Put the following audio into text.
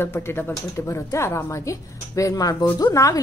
ಪಟ್ಟಿ ಡಬಲ್ ಪಟ್ಟಿ ಬರುತ್ತೆ, ಆರಾಮಾಗಿ ವೇರ್ ಮಾಡ್ಬೋದು. ನಾವಿಲ್ಲಿ.